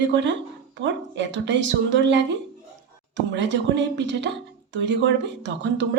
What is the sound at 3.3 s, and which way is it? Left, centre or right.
A woman's voice, right.